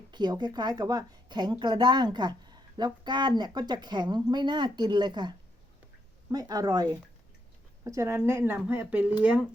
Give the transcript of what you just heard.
เขียวคล้ายๆ กับว่าแข็งกระด้างค่ะ แล้วก้านเนี่ยก็จะแข็งไม่น่ากินเลยค่ะ ไม่อร่อย เพราะฉะนั้นแนะนำให้เอาไปเลี้ยง